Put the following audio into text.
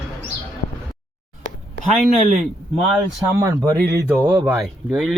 Finally માલ સામાન ભરી લીધો હો ભાઈ, જોઈ.